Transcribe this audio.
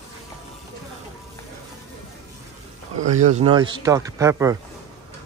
Here's a nice Dr. Pepper.